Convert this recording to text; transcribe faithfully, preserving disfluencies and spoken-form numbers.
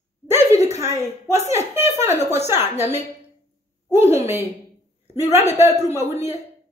David kan wɔsi ɛhefa na mekɔhyɛ a Nyame wohu me? Mewura me bedroom a wonie.